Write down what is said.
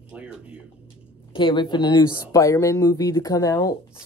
Player view. Can't wait for the new Spider-Man movie to come out.